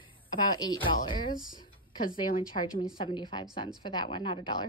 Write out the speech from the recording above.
About $8 because they only charged me 75 cents for that one, not $1.